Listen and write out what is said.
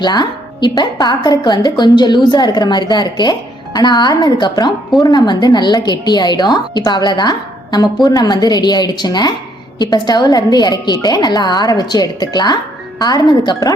இப்போ பார்க்கறதுக்கு வந்து கொஞ்சம் லூஸாக இருக்கிற மாதிரி தான் இருக்கு. ஆனால் ஆறுனதுக்கப்புறம் பூர்ணம் வந்து நல்லா கெட்டி ஆயிடும். இப்போ அவ்வளோதான், நம்ம பூர்ணம் வந்து ரெடி ஆயிடுச்சுங்க. இப்போ ஸ்டவ்ல இருந்து இறக்கிட்டு நல்லா ஆற வச்சு எடுத்துக்கலாம். ஆறுனதுக்கப்புறம்